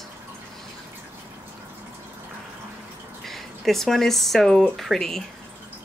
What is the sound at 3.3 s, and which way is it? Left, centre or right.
Speech, centre.